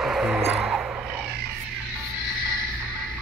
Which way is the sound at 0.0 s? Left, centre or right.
Centre.